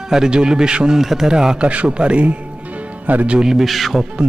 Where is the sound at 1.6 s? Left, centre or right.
Right.